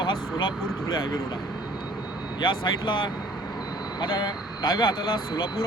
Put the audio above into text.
हा Solapur Dhule highway road आहे. या साईडला माझ्या डाव्या हाताला सोलापूर.